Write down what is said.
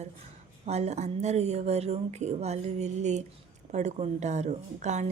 వాళ్ళు అందరూ ఎవరి రూమ్కి వాళ్ళు వెళ్ళి పడుకుంటారు. కానీ.